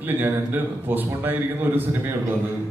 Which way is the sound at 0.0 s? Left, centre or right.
Right.